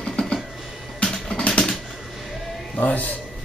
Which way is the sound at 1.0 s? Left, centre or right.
Centre.